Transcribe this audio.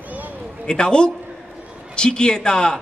Eta guk, txiki eta